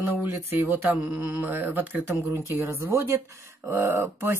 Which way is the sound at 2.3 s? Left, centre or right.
Right.